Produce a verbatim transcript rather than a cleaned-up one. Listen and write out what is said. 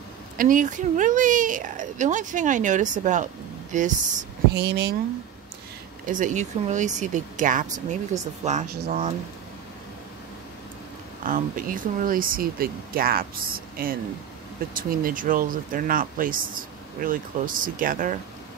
And you can really, the only thing I notice about this painting is that you can really see the gaps, maybe because the flash is on, um, but you can really see the gaps in between the drills if they're not placed really close together.